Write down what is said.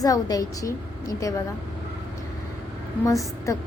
जाऊ द्यायची. इथे बघा, मस्त.